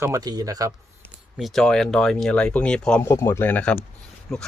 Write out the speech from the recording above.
เข้ามาทีนะครับ มีจอ Android มีอะไรพวกนี้พร้อมครบหมดเลยนะครับ ลูก